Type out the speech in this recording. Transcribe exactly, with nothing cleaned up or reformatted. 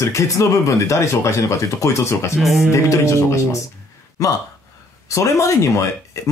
るケツの部分で誰紹介してるのかというと、こいつを紹介します。デビッド・リンチを紹介します。まあ、それまでにも、